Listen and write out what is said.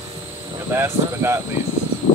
And last but not least.